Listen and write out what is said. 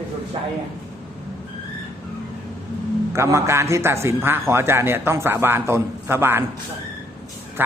สนใจอ่ะ กรรมการที่ตัดสินพระของอาจารย์เนี่ยต้องสาบานตนสาบาน